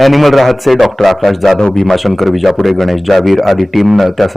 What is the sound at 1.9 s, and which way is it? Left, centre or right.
A man's voice, centre.